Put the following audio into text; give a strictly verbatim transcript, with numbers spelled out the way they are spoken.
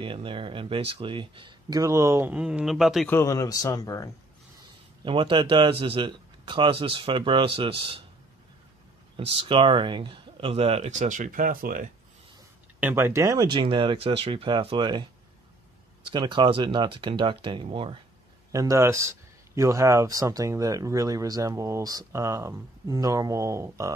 In there and basically give it a little, mm, about the equivalent of a sunburn. And what that does is it causes fibrosis and scarring of that accessory pathway. And by damaging that accessory pathway, it's gonna cause it not to conduct anymore. And thus, you'll have something that really resembles um, normal uh,